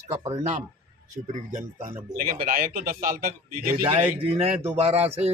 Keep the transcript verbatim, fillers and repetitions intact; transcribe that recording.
इसका परिणाम शिवपुरी की जनता ने भोगा। लेकिन विधायक तो दस साल तक बीजेपी विधायक जी ने दोबारा से।